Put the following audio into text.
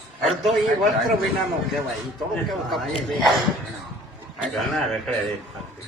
અડધો એ વસ્ત્ર વિનાનો કહેવાય, એ થોડું કેવું કપડું પહેરે. ઘણા રખડે.